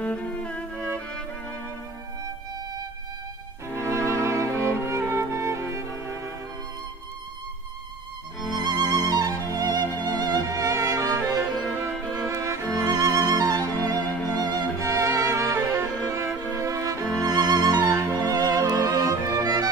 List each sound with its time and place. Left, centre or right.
0.0 s music: centre
3.8 s music: right
8.4 s music: centre
8.8 s music: left
9.1 s music: right
9.8 s music: left
10.4 s music: right
13.6 s music: left
14.8 s music: right
17.2 s music: right